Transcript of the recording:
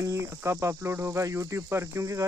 कब अपलोड होगा यूट्यूब पर, क्योंकि।